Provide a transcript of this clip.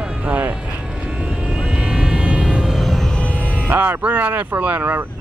All right. All right, bring her on in for Atlanta, Robert.